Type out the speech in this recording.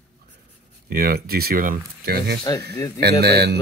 You know, do you see what I'm doing here? And then